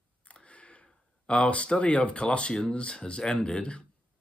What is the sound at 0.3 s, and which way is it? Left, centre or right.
Speech, left.